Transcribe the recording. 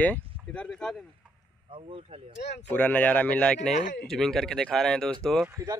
इधर दिखा देना, पूरा नज़ारा मिल रहा है कि नहीं, जूमिंग करके दिखा रहे हैं दोस्तों।